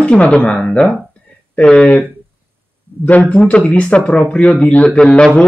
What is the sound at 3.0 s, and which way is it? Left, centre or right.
Speech, left.